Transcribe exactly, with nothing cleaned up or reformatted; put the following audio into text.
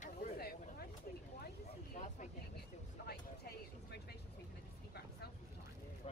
And also, why does he, why does he fucking, like, take his motivational speech and then just speak about himself all the time?